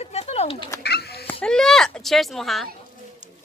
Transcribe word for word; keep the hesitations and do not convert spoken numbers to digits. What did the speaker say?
Hala, cheers mo ha.